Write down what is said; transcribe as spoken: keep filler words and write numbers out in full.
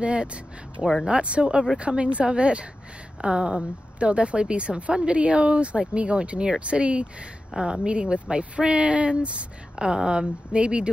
It or not so overcomings of it. Um, there'll definitely be some fun videos like me going to New York City, uh, meeting with my friends, um, maybe doing